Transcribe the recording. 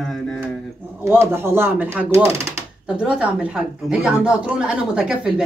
أنا واضح والله يا عم الحاج، واضح. طب دلوقتي يا عم الحاج، هي عندها كورونا، أنا متكفل.